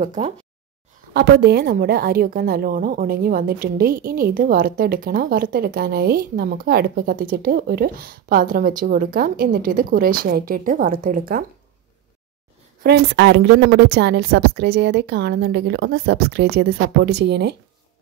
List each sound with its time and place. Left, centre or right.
0.0 s a woman's voice: right
1.1 s a woman's voice: right
12.8 s a woman's voice: right